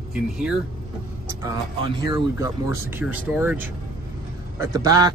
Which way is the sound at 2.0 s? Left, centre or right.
Centre.